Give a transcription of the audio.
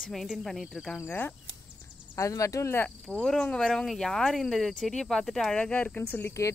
Maintain பண்ணிட்டு இருக்காங்க. அது மட்டும் இல்லை, போகிறவங்க வரவங்க யார் இந்த செடியை பார்த்துட்டு அழகாக இருக்குன்னு சொல்லி.